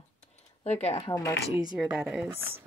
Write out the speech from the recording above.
Look at how much easier that is.